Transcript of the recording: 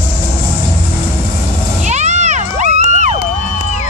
Yeah! Woo!